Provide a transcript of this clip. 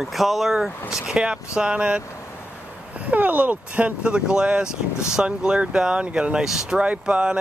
Color, caps on it. A little tint to the glass, keep the sun glare down. You got a nice stripe on